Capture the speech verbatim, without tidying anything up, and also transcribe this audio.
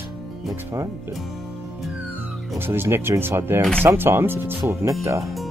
next plant, but also there's nectar inside there, and sometimes if it's full of nectar,